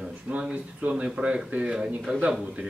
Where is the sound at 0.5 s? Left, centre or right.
Right.